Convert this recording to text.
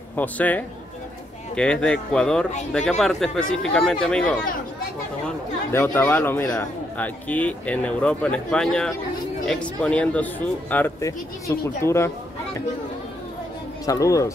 José, que es de Ecuador. ¿De qué parte específicamente, amigo? Otavalo. De Otavalo, mira, aquí en Europa, en España, exponiendo su arte, su cultura. Saludos.